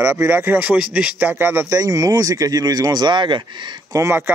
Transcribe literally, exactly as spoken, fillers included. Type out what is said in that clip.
Arapiraca já foi destacada até em músicas de Luiz Gonzaga, como a